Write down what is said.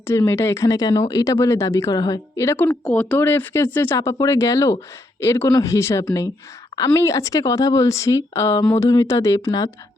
মেয়েটা এখানে কেন, এটা বলে দাবি করা হয়। এরকম কত রেপ কেস যে চাপা পড়ে গেল, এর কোনো হিসাব নেই। আমি আজকে কথা বলছি মধুমিতা দেবনাথ।